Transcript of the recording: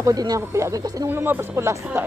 Ako din ako payagan kasi nung lumabas ako last time,